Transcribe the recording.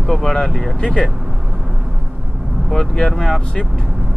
को बढ़ा लिया, ठीक है। फोर्थ गियर में आप शिफ्ट।